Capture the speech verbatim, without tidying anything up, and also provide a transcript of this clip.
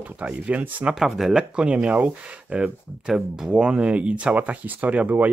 Tutaj, więc naprawdę lekko nie miał. Te błony i cała ta historia była.